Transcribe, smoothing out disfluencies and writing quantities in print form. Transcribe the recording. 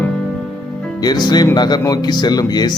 எருசலேம் நகர் நோக்கி செல்லும் இயேசு.